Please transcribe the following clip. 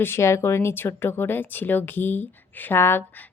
Share করে নিই ছোট্ট করে। ছিল ঘি, শাক।